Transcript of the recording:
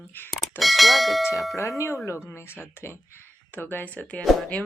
તો સ્વાગત છે આપણા ન્યૂ વ્લોગની સાથે. તો ગાઈસ, અત્યારમાં.